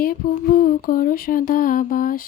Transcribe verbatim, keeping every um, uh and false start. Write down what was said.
প্রভু করো সদা বাস।